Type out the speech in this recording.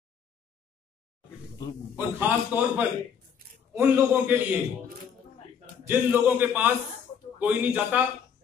और खास तौर पर उन लोगों के लिए जिन लोगों के पास कोई नहीं जाता।